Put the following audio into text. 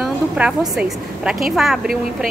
Para vocês, para quem vai abrir um empreendimento.